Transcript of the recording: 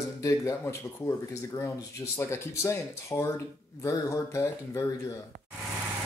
Dig that much of a core because the ground is just, like I keep saying, it's hard, very hard packed and very dry.